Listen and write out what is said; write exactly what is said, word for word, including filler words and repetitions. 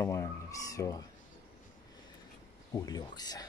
Нормально, все. Улегся.